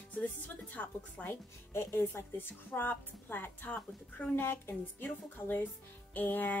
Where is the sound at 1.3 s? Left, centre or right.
Left.